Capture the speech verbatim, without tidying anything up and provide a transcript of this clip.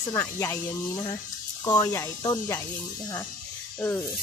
ษณะใหญ่อย่างนี้นะคะ กอใหญ่ต้นใหญ่อย่างนี้นะคะ เออ